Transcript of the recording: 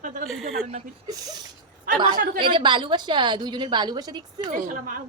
এই যে বালু বাসা, দুইজনের বালু বাসা দেখছো?